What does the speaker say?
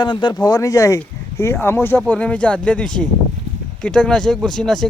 त्यानंतर फवारणी जी आहे ही अमावस्या पौर्णिमेच्या आदल्या दिवशी कीटकनाशक, बुरशीनाशक.